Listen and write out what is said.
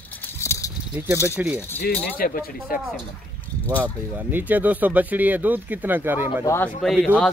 नीचे बछड़ी है? जी, नीचे बछड़ी सेक्सी। वाह भाई वाह, नीचे दोस्तों बछड़ी है। दूध कितना कर रही है? अब्बास भाई?